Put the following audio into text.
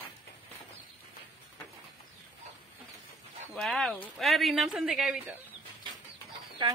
Wow, rinam sém dekai bito.